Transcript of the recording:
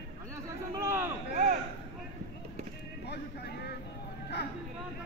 बढ़िया सेक्शन बढ़ाओ।